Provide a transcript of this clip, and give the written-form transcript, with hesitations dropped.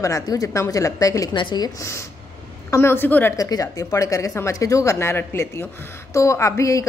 बनाती हूँ जितना मुझे लगता है कि लिखना चाहिए, और मैं उसी को रट करके जाती हूँ, पढ़ करके समझ के जो करना है रट लेती हूँ। तो आप भी यही।